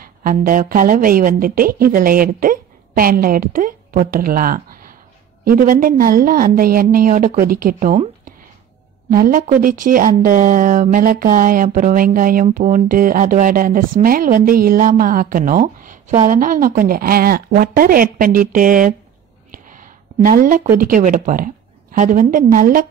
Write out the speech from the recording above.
அந்த கலவை வந்துட்டு இதில் எடுத்து பேனில் எடுத்து போட்டுடலாம். இது வந்து நல்லா அந்த எண்ணெயோடு கொதிக்கட்டும். நல்லா கொதித்து அந்த மிளகாய் அப்புறம் வெங்காயம் பூண்டு அதோட அந்த ஸ்மெல் வந்து இல்லாமல் ஆக்கணும். ஸோ அதனால் நான் கொஞ்சம் வாட்டர் ஆட் பண்ணிவிட்டு நல்லா கொதிக்க விட போகிறேன். அது வந்து நல்லா